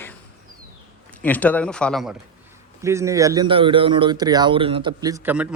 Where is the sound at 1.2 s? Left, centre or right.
Centre.